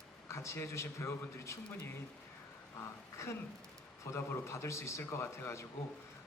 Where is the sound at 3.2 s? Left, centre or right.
Left.